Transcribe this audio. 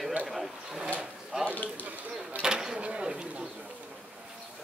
Huh?